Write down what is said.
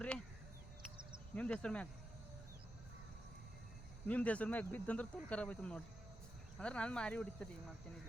ರೀ. ನಿಮ್ದು ಹೆಸ್ರು ಮ್ಯಾಗ ಬಿದ್ದಂದ್ರೆ ತೋಲ್ ಖರಾಬ್ ಆಯ್ತದ ನೋಡ್ರಿ. ಅಂದ್ರೆ ನಾನು ಮಾರಿ ಹೊಡಿತೀರಿ, ಮತ್ತೇನಿಲ್ಲ.